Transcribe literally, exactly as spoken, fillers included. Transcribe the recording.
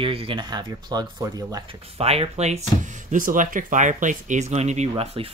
Here you're gonna have your plug for the electric fireplace. This electric fireplace is going to be roughly